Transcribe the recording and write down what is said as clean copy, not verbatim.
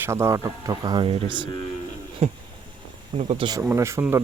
সাদা টকটকা হয়ে রয়েছে। মানে কত মানে সুন্দর।